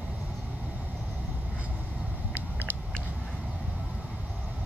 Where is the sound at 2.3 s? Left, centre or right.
Right.